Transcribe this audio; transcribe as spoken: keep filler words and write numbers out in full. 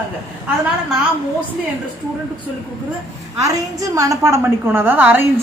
அதனால நான் மோஸ்ட்லி என் ஸ்டூடெண்ட்டுக்கு சொல்லி கொடுக்குறது அரை இன்ச்சு மனப்பாடம் பண்ணிக்கணும். அதாவது அரை இன்ச்சு.